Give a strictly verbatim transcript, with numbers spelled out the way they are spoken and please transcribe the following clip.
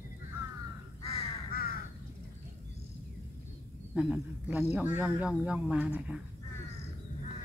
นั่นๆกำลังย่องย่องย่องย่องมานะคะ